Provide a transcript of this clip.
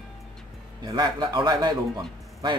เนี่ยไล่เอาไล่ลงก่อนไล่